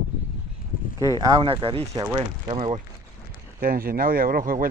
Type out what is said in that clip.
¿Qué? Ah, una caricia, bueno, ya me voy. Se han llenado de abrojo de vuelta.